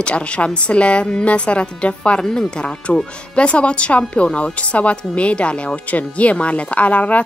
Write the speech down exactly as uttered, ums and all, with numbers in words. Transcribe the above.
መጨረሻም ስለ መሰረት ደፋር እንንገራችሁ። በሰባት ሻምፒዮናዎች ሰባት ሜዳሊያዎችን፣ ይህ ማለት አራት።